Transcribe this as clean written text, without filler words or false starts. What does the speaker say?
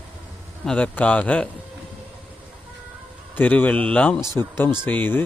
அதற்காக தெருவெல்லாம் சுத்தம் செய்து.